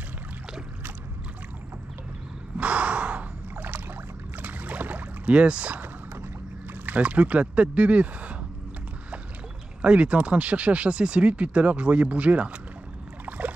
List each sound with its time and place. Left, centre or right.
2.5 s gasp: right
4.4 s rowboat: right
6.7 s speech: right
9.8 s speech: centre